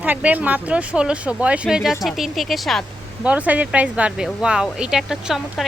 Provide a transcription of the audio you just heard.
থাকবে মাত্র 1600। বয়স হয়ে যাচ্ছে 3 থেকে 7, বড় সাইজের প্রাইস বাড়বে। ওয়াও, এটা একটা চমৎকার।